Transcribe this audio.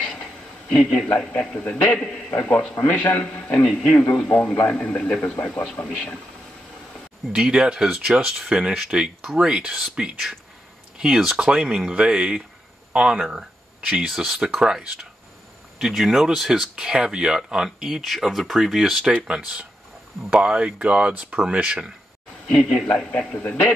He gave life back to the dead by God's permission, and he healed those born blind and the lepers by God's permission. Deedat has just finished a great speech. He is claiming they honor Jesus the Christ. Did you notice his caveat on each of the previous statements? By God's permission. He gave life back to the dead.